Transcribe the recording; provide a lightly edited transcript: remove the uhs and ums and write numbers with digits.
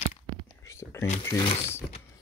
Here's the cream cheese.